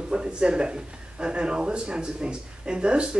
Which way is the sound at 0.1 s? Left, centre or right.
Right.